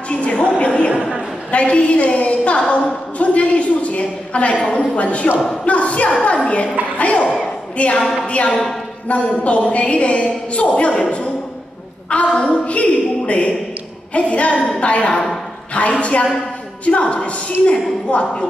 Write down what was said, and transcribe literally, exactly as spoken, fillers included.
真济好朋友来去彼个大东春天艺术节，啊来共阮观赏。那下半年还有两两两栋的彼个售票演出，阿牛戏无礼，彼伫咱台南台江，这摆有一个新的文化中。